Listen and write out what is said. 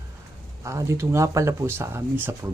Dito nga pala po sa amin sa